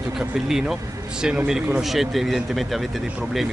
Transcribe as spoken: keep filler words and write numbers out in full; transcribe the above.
Il cappellino, se non mi riconoscete evidentemente avete dei problemi.